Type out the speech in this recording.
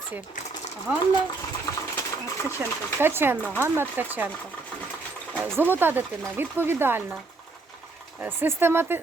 Ганна Ткаченко. Ткаченко, Ганна Ткаченко. Золота дитина, відповідальна,